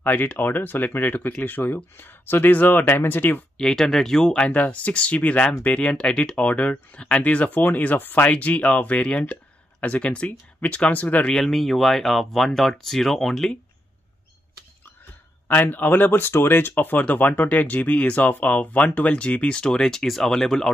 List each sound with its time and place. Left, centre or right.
0.0 s speech: left
3.5 s speech: centre
4.4 s speech: left
11.2 s speech: centre
15.4 s speech: left; by 20.7 s centre